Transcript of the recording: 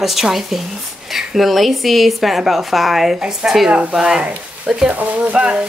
Let's try things. And then Lacey spent about 5 too, but look at all of this.